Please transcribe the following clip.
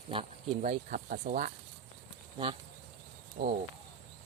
นะกินไว้ขับปัสสาวะ นะ โอ้